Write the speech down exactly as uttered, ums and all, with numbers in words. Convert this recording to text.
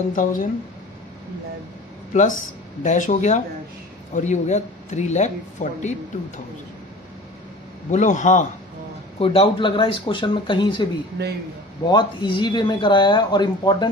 Thousand plus dash हो गया और ये हो गया three lakh forty two thousand. बोलो हाँ, कोई डाउट लग रहा है इस क्वेश्चन में कहीं से भी? नहीं। बहुत इजी वे में कराया है और इम्पोर्टेंट।